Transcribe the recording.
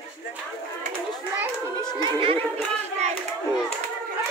Finish line, finish line, finish line. Oh.